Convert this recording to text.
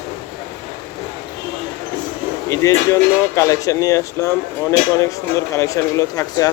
ঈদের জন্য কালেকশন নিয়ে আসলাম, অনেক অনেক সুন্দর কালেকশনগুলো থাকছে।